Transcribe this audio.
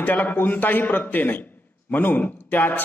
त्याला कोणताही प्रत्यय नाही, म्हणून त्याची.